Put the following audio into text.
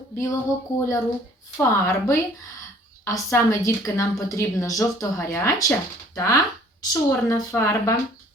Білого кольору, фарби. А саме, дітки, нам потрібна жовто-гаряча та чорна фарба.